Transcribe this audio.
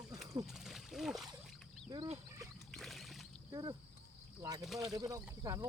โอ้ เดี๋ยวดู เดี๋ยวดู หลากกันมาแล้วเดี๋ยวพี่น้อง ขี้ขานล